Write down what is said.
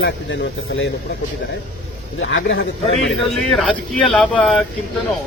ಆಗ್ತಿದೆ ಅನ್ನುವಂಥ ಸಲಹೆಯನ್ನು ಕೂಡ ಕೊಟ್ಟಿದ್ದಾರೆ. ಇದು ಆಗ್ರಹ. ನೋಡಿ, ಇದರಲ್ಲಿ ರಾಜಕೀಯ ಲಾಭಕ್ಕಿಂತನೂ.